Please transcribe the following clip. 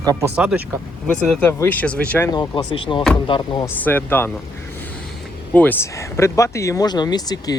Така посадочка, ви сидите вище звичайного класичного стандартного седану. Ось, придбати її можна в місті Києві.